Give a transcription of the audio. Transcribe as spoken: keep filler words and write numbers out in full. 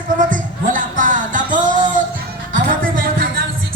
Pamati. Wala pa. Dabot! Pamati, pamati. Hanggang.